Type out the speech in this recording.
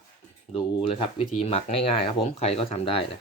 ดูเลยครับวิธีหมักง่ายๆครับผมใครก็ทำได้นะ